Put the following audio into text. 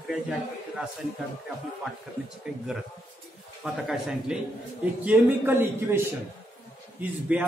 अभिक्रिया ज्या आहेत, ते रासायनिक अभिक्रिया आपली पाठ करण्याची काही गरज नाही. आता काय सांगितले? A chemical equation is.